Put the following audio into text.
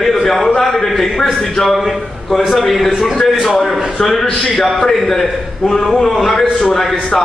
Dobbiamo lodarli perché in questi giorni, come sapete, sul territorio sono riusciti a prendere una persona che sta.